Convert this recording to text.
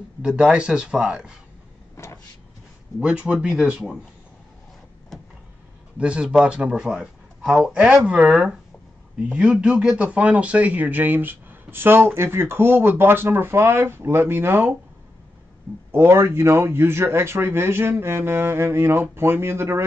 The die says 5, which would be this one. This is box number 5. However, you do get the final say here, James. So if you're cool with box number 5, let me know. Or, you know, use your x-ray vision and you know, point me in the direction.